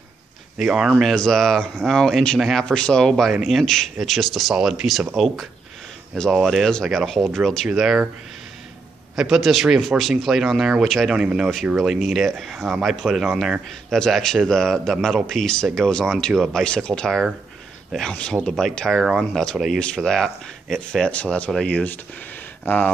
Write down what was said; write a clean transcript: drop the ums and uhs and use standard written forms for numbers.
The arm is inch and a half or so by an inch. It's just a solid piece of oak is all it is. I got a hole drilled through there. I put this reinforcing plate on there, which I don't even know if you really need it. I put it on there. That's actually the metal piece that goes onto a bicycle tire that helps hold the bike tire on. That's what I used for that. It fit, so that's what I used.